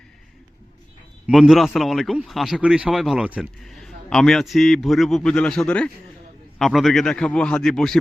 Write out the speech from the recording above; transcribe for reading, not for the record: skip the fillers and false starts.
বন্ধুরা আসসালামু আলাইকুম, আশা করি সবাই ভালো আছেন। আমি আছি ভৈরব উপজেলা সদরে। আপনাদেরকে দেখাবো হাজী বশির।